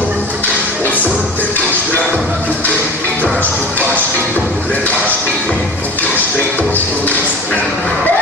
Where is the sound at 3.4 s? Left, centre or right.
Left.